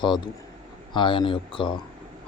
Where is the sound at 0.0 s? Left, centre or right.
Centre.